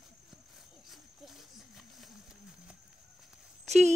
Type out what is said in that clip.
Cheese.